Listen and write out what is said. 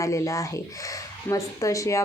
आलेला आहे. मस्त अशी.